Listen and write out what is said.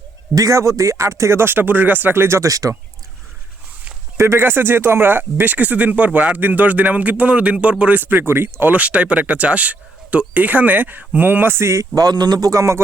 বিঘা প্রতি 8 থেকে 10টা পুরুষ গাছ রাখলেই যথেষ্ট। পেঁপে গাছে যেহেতু আমরা বেশ কিছুদিন পর পর 8 দিন 10 দিন এমনকি 15 দিন পর পর স্প্রে করি, অলস টাইপের একটা চাষ, তো এখানে মৌমাছি বা অন্যান্য পোকামাকড়।